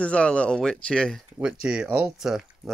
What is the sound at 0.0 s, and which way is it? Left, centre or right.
Speech, centre.